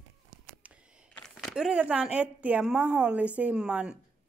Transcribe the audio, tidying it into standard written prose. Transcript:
Yritetään etsiä mahdollisimman.